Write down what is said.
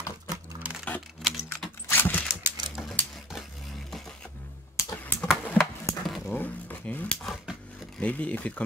Okay. Maybe if it comes.